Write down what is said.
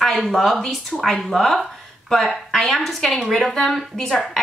I love these two, I love, but I am just getting rid of them. These are